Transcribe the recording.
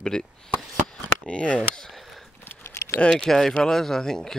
But it, yes. Okay, fellas, I think.